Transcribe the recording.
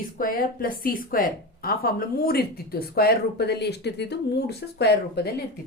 Square plus c square, ಆ formula ಮೂರು ಇರ್ತಿತ್ತು. ಸ್ಕ್ವೇರ್ ರೂಪದಲ್ಲಿ ಎಷ್ಟಿರ್ತಿತ್ತು? ಮೂರು ಸಹ ಸ್ಕ್ವೇರ್ ರೂಪದಲ್ಲಿ ಇರ್ತಿತ್ತು.